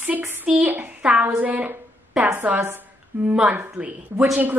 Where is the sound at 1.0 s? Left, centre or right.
Right.